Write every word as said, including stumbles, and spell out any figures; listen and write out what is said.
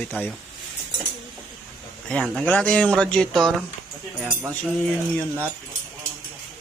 Tayo. Ayan, tanggal natin yung radiator. Ayan, pansin niyo yung nut.